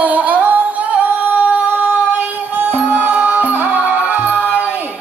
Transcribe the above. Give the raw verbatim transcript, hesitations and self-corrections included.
เอยเอย